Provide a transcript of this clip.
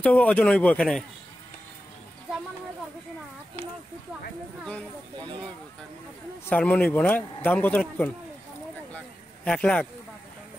তো ওজন হইব এখানে? 4 মণ হইব না? দাম কত রাখবেন? 1 লাখ।